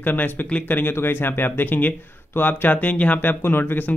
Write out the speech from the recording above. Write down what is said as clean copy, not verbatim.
करना है। इस पर क्लिक करेंगे तो गाइस यहाँ पे आप देखेंगे तो आप चाहते हैं कि यहाँ पे आपको नोटिफिकेशन।